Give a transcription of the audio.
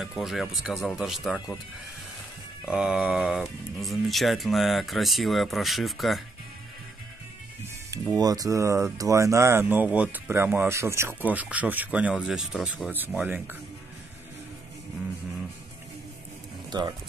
Кожа, я бы сказал, даже так вот. Замечательная, красивая прошивка. Вот, двойная, но вот прямо шовчик к шовчику они вот здесь вот расходятся маленько. Угу. Так вот.